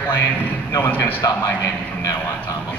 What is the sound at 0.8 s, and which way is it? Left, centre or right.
Speech, left.